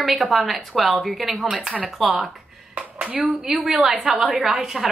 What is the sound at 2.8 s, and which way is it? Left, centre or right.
Speech, right.